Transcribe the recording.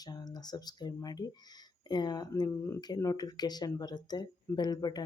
ಚಾನಲ್ನ ಸಬ್ಸ್ಕ್ರೈಬ್ ಮಾಡಿ, ನಿಮಗೆ ನೋಟಿಫಿಕೇಷನ್ ಬರುತ್ತೆ, ಬೆಲ್ ಬಟನ್.